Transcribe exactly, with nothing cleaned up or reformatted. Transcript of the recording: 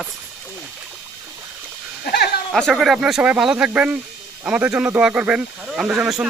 আশা করি আপনারা সবাই ভালো থাকবেন, আমাদের জন্য দোয়া করবেন, আমরা যেন সুন্দর।